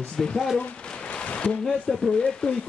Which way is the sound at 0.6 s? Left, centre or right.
Left.